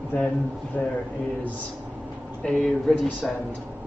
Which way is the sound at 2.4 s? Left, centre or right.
Centre.